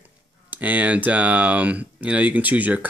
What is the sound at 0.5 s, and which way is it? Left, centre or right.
Speech, centre.